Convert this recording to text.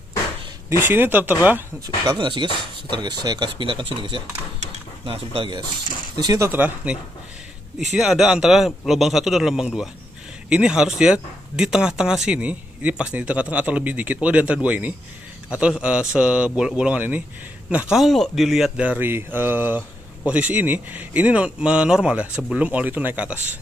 Di sini tertera, kelihatan nggak sih guys? Sebentar guys, saya kasih pindahkan sini guys ya. Nah, sebentar guys. Di sini tertera nih. Di sini ada antara lubang 1 dan lubang 2. Ini harus dia di tengah-tengah sini, ini pas nih di tengah-tengah atau lebih dikit, pokoknya di antara dua ini atau sebolongan ini. Nah, kalau dilihat dari posisi ini normal ya sebelum oli itu naik ke atas.